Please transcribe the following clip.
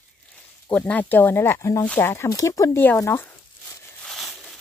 กดหน้าจอนั่นแหละพี่น้องจ๋าทำคลิปคนเดียวเนาะ